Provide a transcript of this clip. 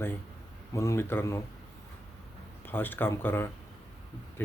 नाही. म्हणून मित्रांनो, फास्ट काम करा.